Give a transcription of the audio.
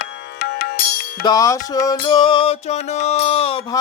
দাসলোচন।